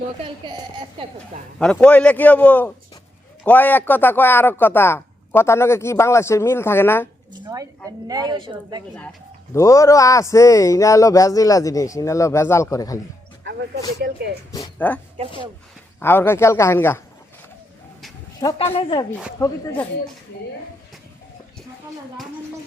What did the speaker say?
মানে কইলে কি হবো? কয় এক কথা, কয় আর এক কথা, কথা নকে কি বাংলাদেশের মিল থাকে না? ধরো আছে, ইনা হলো ভেজিলা জিনিস, ইনা হলো ভেজাল করে খালি। হ্যাঁ, আবার কয় কেলকা হেনগা। সকালে যাবি, হবিতে যাবি।